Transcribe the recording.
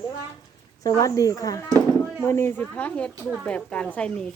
สวัสดีค่ะ มื้อนี้สิพาเฮ็ดรูปแบบการใส่หมี่